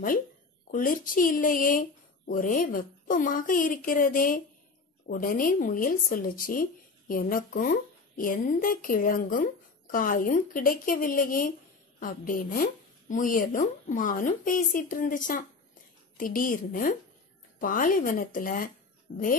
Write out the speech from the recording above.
குளிர்ச்சி இல்லையே, ஒரே வெப்பமாக இருக்கிறதே. உடனே முயல் சொல்லுச்சு, எனக்கும் எந்த கிழங்கும் காயும் கிடைக்கவில்லையே அப்படின்னு முயலும் மானும் பேசிட்டு இருந்துச்சாம். திடீர்னு பாலைவனத்துல.